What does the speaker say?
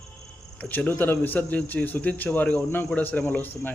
చెడుతనం విసర్జించి స్తుతించేవారుగా ఉన్నా కూడా శ్రమలు వస్తున్నాయి.